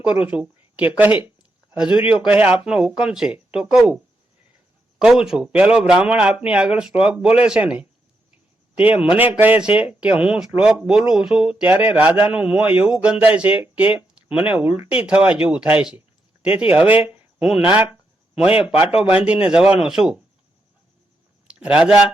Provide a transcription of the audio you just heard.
કરું છું કે કહે. હજુરીઓ કહે, આપનો હુકમ છે તો કહું છું. પેલો બ્રાહ્મણ આપની આગળ શ્લોક બોલે છે ને, તે મને કહે છે કે હું શ્લોક બોલું છું ત્યારે રાજાનું મોં એવું ગંધાય છે કે મને ઉલટી થવા જેવું થાય છે. તેથી હવે હું નાક મોંએ પાટો બાંધીને જવાનો છું. રાજા.